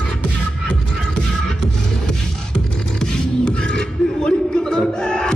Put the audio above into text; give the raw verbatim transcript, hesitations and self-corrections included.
終わりかな。